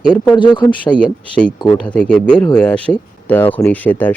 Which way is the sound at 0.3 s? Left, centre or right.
Centre.